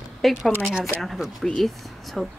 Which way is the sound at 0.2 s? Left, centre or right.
Centre.